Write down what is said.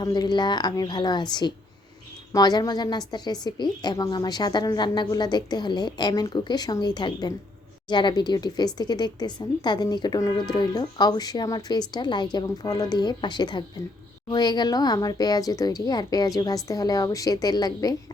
আলহামদুলিল্লাহ, আমি ভালো আছি। মজার মজার নাস্তার রেসিপি এবং আমার সাধারণ রান্নাগুলো দেখতে হলে এমএন কুকের সঙ্গেই থাকবেন। যারা ভিডিওটি পেজ থেকে দেখতেছেন তাদের নিকট অনুরোধ রইল, অবশ্যই আমার পেজটা লাইক এবং ফলো দিয়ে পাশে থাকবেন। হয়ে গেল আমার পেঁয়াজু তৈরি। আর পেঁয়াজু ভাজতে হলে অবশ্যই তেল লাগবে।